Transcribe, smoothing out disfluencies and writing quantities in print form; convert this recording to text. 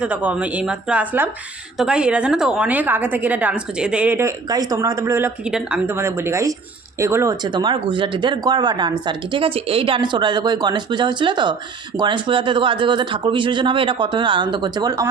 তো দেখো আমি এইমাত্র আসলাম। তো গাইস এরা জানো তো অনেক আগে থেকে এরা ডান্স করছে। এটা গাইস তোমরা হয়তো বলে এগুলো কী ডান্স, আমি তোমাদের বলি গাইস, এগুলো হচ্ছে তোমার গুজরাটিদের গরবা ডান্স আর কি, ঠিক আছে। এই ডান্স ওরা দেখো এই গণেশ পূজা হচ্ছিলো তো, গণেশ পূজাতে দেখো আজকে ওদের ঠাকুর বিসর্জন হবে, এটা কত আনন্দ করছে বল। আমার।